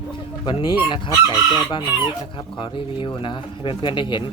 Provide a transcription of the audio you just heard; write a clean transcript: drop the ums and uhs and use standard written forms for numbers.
วันนี้นะครับไก่แจ้บ้านลุงฤทธิ์นะครับ ขอรีวิวนะให้เพื่อนๆได้เห็น